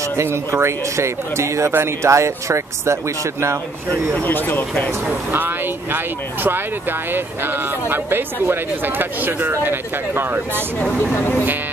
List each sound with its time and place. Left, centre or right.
0.2 s speech: right
1.7 s speech: right
4.2 s speech: left
5.3 s speech: right
11.0 s speech: left